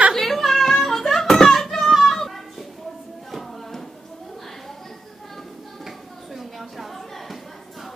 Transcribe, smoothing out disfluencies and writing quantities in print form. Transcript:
菊花，我在化妆。所以我们要下去。